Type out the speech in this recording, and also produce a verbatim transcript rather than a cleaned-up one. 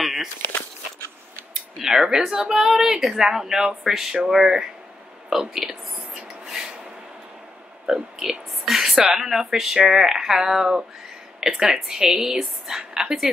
Nervous about it because I don't know for sure. Focus. Focus. So I don't know for sure how it's gonna taste. I would say.